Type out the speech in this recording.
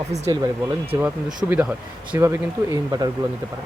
Office delivery বলেন, যেভাবে আপনাদের সুবিধা হয় সেভাবে কিন্তু এই ইনভার্টারগুলো নিতে পারেন।